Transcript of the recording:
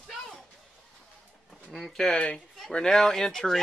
Okay, we're now entering.